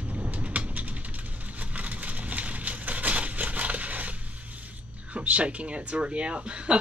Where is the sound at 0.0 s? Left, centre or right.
Right.